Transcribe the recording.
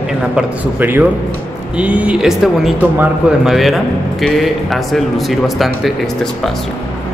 En la parte superior y este bonito marco de madera que hace lucir bastante este espacio.